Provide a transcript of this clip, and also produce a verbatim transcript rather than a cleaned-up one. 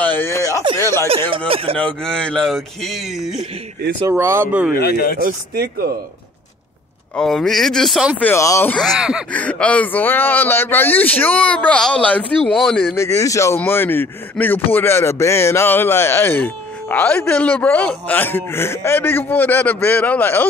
Like, yeah, I feel like they was up to no good, low key. It's a robbery. A stick up. On me, it just something felt off. I was swear, I was like, bro, you sure, bro? I was like, if you want it, nigga, it's your money. Nigga pulled out a band. I was like, hey, I ain't been little bro. Oh, that nigga pulled out a band. I was like,